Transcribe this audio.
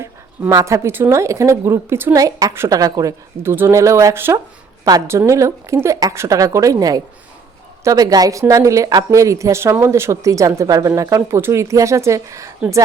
মাথা পিছু নয়, এখানে গ্রুপ পিছু নেয় 100 টাকা করে। দুজন এলেও 100, পাঁচজন নিলেও কিন্তু 100 টাকা করেই নেয়। তবে গাইড না নিলে আপনি এর ইতিহাস সম্বন্ধে সত্যিই জানতে পারবেন না, কারণ প্রচুর ইতিহাস আছে যা।